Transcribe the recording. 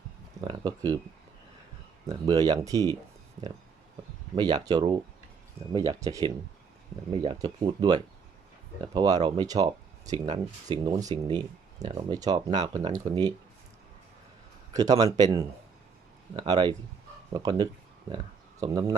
นะก็คือ นะเบื่ออย่างที่นะ ไม่อยากจะรู้ นะไม่อยากจะเห็นนะไม่อยากจะพูดด้วย นะเพราะว่าเราไม่ชอบสิ่งนั้นสิ่งโน้นสิ่งนี้นะเราไม่ชอบหน้าคนนั้นคนนี้ คือถ้ามันเป็น อะไร มันก็นึกนะสมน้ำห